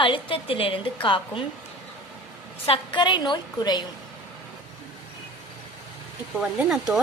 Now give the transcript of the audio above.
அழுத்தத்திலிருந்து காக்கும். சர்க்கரை நோய் குறையும். இப்போ வந்து நான்.